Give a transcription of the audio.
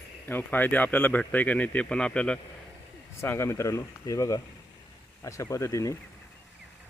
फायदे आपल्याला भेटत आहे का नाही ते पण आपल्याला सांगा मित्रांनो. हे बघा, अशा पद्धतीने.